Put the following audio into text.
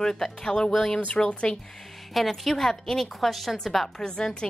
Group at Keller Williams Realty. And if you have any questions about presenting